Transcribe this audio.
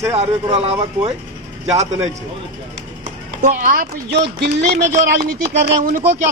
छै, आरो एकरो अलावा कोई जात नहीं छै। तो आप जो दिल्ली में जो राजनीति कर रहे हैं उनको क्या?